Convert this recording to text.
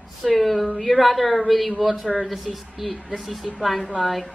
So you rather really water the CC plant like